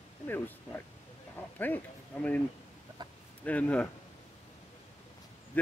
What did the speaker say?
And it was like hot pink. I mean, and.